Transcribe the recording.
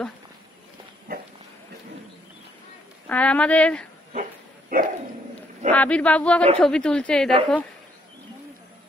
আর আমাদের আবির বাবু এখন ছবি তুলছে, এই দেখো।